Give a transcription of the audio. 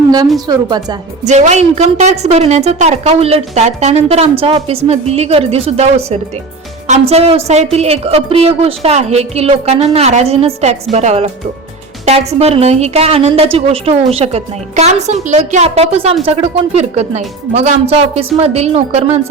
हंगामी स्वरूपाचा आहे. जेव्हा इन्कम टॅक्स भरण्याच्या तारखा उलटतात, त्यानंतर आमच्या ऑफिसमधली गर्दी सुद्धा ओसरते. आमच्या व्यवसायातील एक अप्रिय गोष्ट आहे की लोकांना नाराजीनंच टॅक्स भरावा लागतो. टॅक्स भरणं ही काय आनंदाची गोष्ट होऊ शकत नाही. काम संपलं की आपोआपच आमच्याकडे कोण फिरकत नाही. मग आमच्या ऑफिसमधील नोकर माणसं.